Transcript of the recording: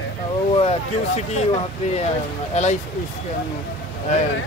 वो Q city वहाँ पे LI।